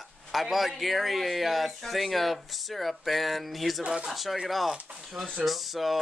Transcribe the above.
I bought Gary a thing of syrup, and he's about to chug it all. So.